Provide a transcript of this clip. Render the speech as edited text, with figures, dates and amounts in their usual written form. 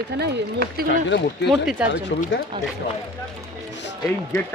এখানে মূর্তিগুলো, চারজনের মূর্তি আছে, তাদের মূর্তি চারজন। ছবিটা দেখতে পাবেন। এই গেটটা।